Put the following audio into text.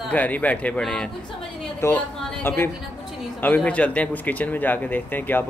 घर ही बैठे पड़े हैं। कुछ समझ नहीं आता तो क्या खाना है, अभी क्या पीना, कुछ नहीं समझ। अभी फिर चलते हैं, कुछ किचन में जाके देखते हैं क्या।